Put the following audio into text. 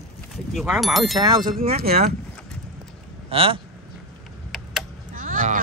Cái chìa khóa mở sao? Sao cứ ngắt vậy hả? Hả?